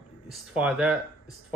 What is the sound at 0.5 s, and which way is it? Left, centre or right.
Speech, centre.